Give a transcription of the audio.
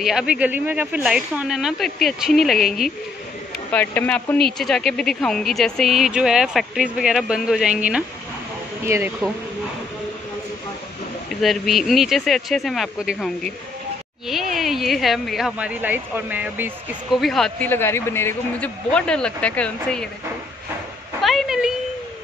अभी गली में काफ़ी लाइट्स ऑन है ना, तो इतनी अच्छी नहीं लगेगी, बट मैं आपको नीचे जाके भी दिखाऊंगी जैसे ही जो है फैक्ट्रीज वगैरह बंद हो जाएंगी ना। ये देखो इधर भी नीचे से अच्छे से मैं आपको दिखाऊंगी। ये है हमारी लाइट्स, और मैं अभी इसको भी हाथ नहीं लगा रही बनेरे को, मुझे बहुत डर लगता है करंट से। ये देखो फाइनली।